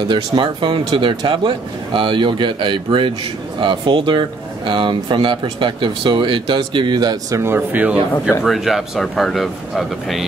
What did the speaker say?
Their smartphone to their tablet, you'll get a Brydge folder from that perspective. So it does give you that similar feel of your Brydge apps are part of the pane.